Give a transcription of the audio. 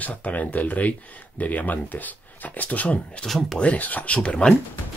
Exactamente, el rey de diamantes. O sea, estos son poderes. O sea, Superman.